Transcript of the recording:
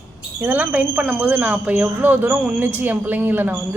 இதெல்லாம் பெயிண்ட் பண்ணும்போது நான் அப்போ எவ்வளோ தூரம் உன்னிச்சு என் பிள்ளைங்களை நான் வந்து.